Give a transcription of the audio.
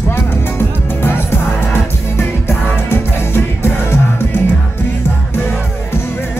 Para. Mas para de ficar investigando a minha vida, meu bem.